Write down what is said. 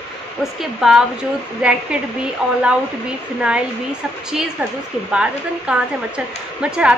उसके बावजूद रैकेट भी, ऑल आउट भी, फिनाइल भी, सब चीज़ कर दी, उसके बाद पता नहीं कहाँ से मच्छर।